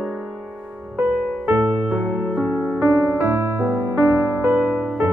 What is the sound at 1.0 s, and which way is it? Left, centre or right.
Music, right.